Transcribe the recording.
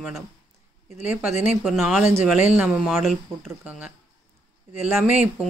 Madam. இதிலே பார்த்திங்கன்னா இப்போ 4-5 வளையல் நம்ம மாடல் போட்டிருக்காங்க. இது எல்லாமே இப்போ.